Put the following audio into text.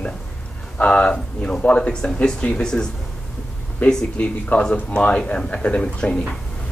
politics and history. This is basically because of my academic training.